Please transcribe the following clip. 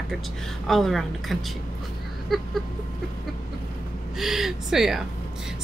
Package all around the country. So yeah.